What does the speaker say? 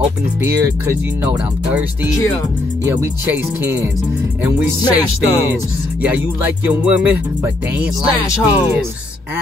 Open this beer, cause you know that I'm thirsty. Yeah, we chase cans and we chase bands. Yeah, you like your women, but they ain't like this.